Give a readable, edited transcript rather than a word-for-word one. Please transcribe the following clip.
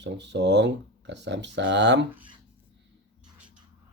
22 กับ 33